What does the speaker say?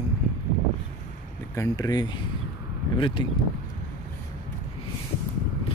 The country, everything.